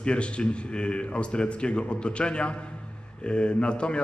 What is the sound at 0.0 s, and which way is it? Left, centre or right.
A man's voice, left.